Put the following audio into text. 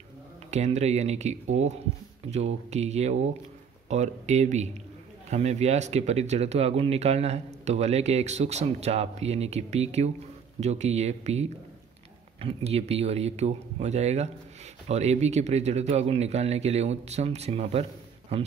केंद्र यानी कि O, जो कि ये O और AB, हमें व्यास के परित जड़त्व आघूर्ण निकालना है। तो वलय के एक सूक्ष्म चाप यानी कि PQ, जो कि ये P और ये Q हो जाएगा, और AB के परित जड़त्व आघूर्ण निकालने के लिए उच्चतम सीमा पर हम।